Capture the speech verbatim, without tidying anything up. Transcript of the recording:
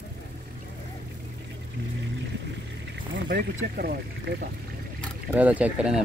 भाई को चेक करवा रेता। रेता चेक करें।